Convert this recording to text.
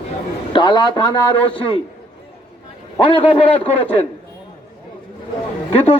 টালা থানার ওসি অনেক অপরাধ করেছেন, কিন্তু।